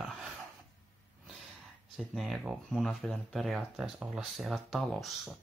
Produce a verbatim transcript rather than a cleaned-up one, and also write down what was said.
Sitten niinku mun olisi pitänyt periaatteessa olla siellä talossa.